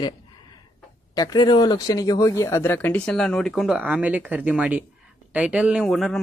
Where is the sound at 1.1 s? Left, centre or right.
Centre.